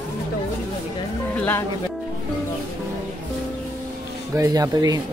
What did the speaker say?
Guys यहाँ पे भी।